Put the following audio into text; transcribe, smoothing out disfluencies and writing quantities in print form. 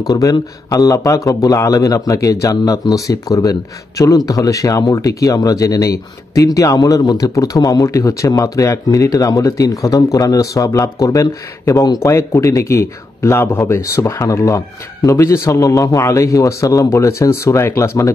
করবেন, আল্লাহ পাক রব্বুল আলামিন আপনাকে জান্নাত নসিব করবেন। চলুন তাহলে সে আমলটি কি আমরা জেনে নেই। তিনটি আমলের মধ্যে প্রথম আমলটি হচ্ছে মাত্র 1 মিনিটের আমলে 3 খতম কোরআনের সওয়াব লাভ করবেন এবং কয়েক কোটি নেকি লাভ হবে। সুবহানাল্লাহ। নবীজি সাল্লাল্লাহু আলাইহি ওয়াসাল্লাম বলেছেন, সূরা ইখলাস মানে